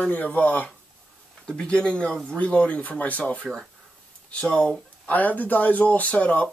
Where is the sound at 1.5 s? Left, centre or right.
Centre.